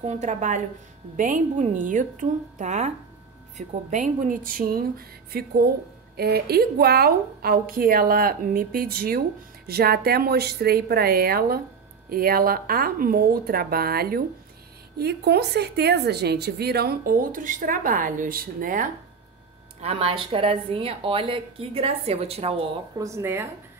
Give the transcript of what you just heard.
Um trabalho bem bonito, tá? Ficou bem bonitinho, ficou igual ao que ela me pediu. Já até mostrei pra ela e ela amou o trabalho. E com certeza, gente, virão outros trabalhos, né? A máscarazinha, olha que gracinha. Vou tirar o óculos, né?